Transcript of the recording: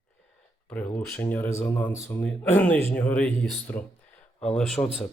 Приглушення резонансу нижнього регістру. Але що це?